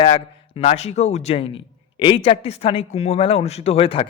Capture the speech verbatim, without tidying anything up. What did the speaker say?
প্রয়াগ, নাসিক ও উজ্জয়িনী। এই চারটি স্থানে কুম্ভ মেলা অনুষ্ঠিত হয়ে থাকে।